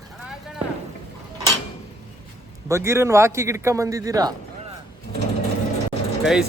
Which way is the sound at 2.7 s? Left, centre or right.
Centre.